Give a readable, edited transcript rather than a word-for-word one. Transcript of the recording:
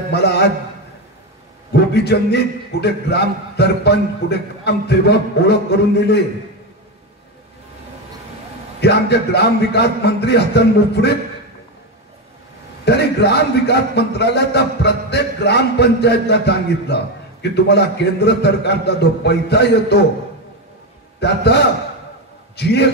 मला आज गोपीचंदनी कुठे ग्राम सरपंच, कुठे ग्रामसेवक ओळख करून दिली की आमचे ग्राम विकास मंत्री हसन मुश्रीफ, त्यांनी ग्राम विकास मंत्रालयाचा प्रत्येक ग्रामपंचायतला सांगितलं की तुम्हाला केंद्र सरकारचा जो पैसा येतो त्याचा जीएसटी.